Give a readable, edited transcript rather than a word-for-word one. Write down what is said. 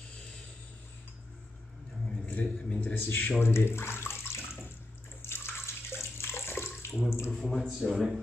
Mentre si scioglie come profumazione.